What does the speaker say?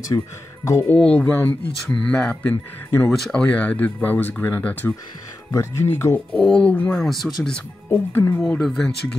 To go all around each map and, you know, which, oh yeah, I did, I was great on that too. But you need to go all around searching this open world adventure game.